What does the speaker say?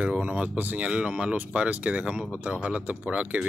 Pero nomás para enseñarles nomás los pares que dejamos para trabajar la temporada que viene.